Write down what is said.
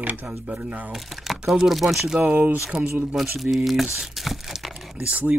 Times better now. Comes with a bunch of those. Comes with a bunch of these. The sleeve.